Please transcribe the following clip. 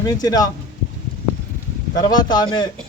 క్షమించిన తర్వాత ఆమె.